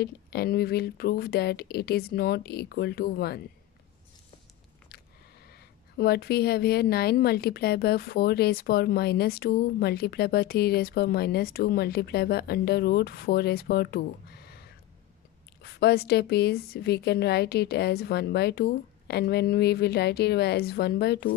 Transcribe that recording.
And we will prove that it is not equal to 1. What we have here, 9 multiplied by 4 raised power minus 2 multiplied by 3 raised power minus 2 multiplied by under root 4 raised power 2. First step is we can write it as 1 by 2, and when we will write it as 1 by 2,